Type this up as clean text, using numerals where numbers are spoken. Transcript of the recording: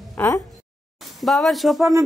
हाँ बाবার सोफा में।